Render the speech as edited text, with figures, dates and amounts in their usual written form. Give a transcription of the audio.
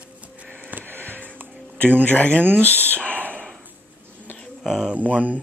Doom Dragons. 1,